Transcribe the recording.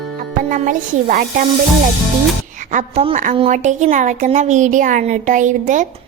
അപ്പം നമ്മൾ ശിവ ടെമ്പിളിലെത്തി. അപ്പം അങ്ങോട്ടേക്ക് നടക്കുന്ന വീഡിയോ ആണ് കേട്ടോ ഇത്.